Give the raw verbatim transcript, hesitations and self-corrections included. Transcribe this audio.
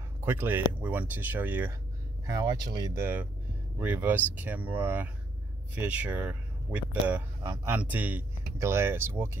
Quickly, we want to show you how actually the reverse camera feature with the um, anti-glare is working.